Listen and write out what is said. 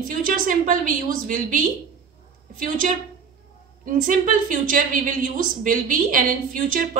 Future simple we use will be. In simple future we will use will be, and in future